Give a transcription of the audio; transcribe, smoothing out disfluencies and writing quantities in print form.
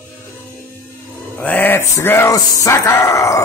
Let's go, sucker!